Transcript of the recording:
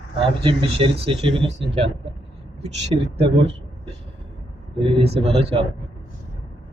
Abicim bir şerit seçebilirsin kendine. 3 şerit de boş. Neredeyse bana çarpıyor.